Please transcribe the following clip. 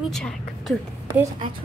Me check. Dude, this actually.